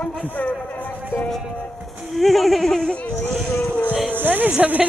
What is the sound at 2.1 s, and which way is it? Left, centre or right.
Speech, centre.